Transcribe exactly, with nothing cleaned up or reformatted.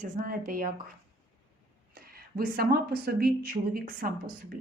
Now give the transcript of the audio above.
Знаєте, як ви сама по собі, чоловік сам по собі.